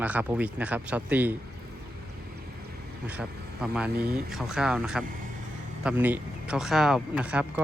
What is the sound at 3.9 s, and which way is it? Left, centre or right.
Speech, right.